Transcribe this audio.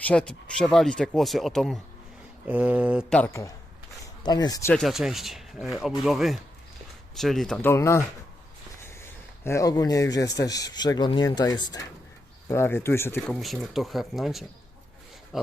Przewalić te kłosy o tą tarkę. Tam jest trzecia część obudowy, czyli ta dolna. Ogólnie już jest też przeglądnięta, jest prawie tu, jeszcze tylko musimy to chepnąć.